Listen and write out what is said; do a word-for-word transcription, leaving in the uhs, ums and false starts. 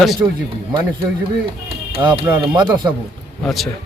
Manikchak GP, Manikchak GP আপনার মাদ্রাসা booth. আচ্ছা।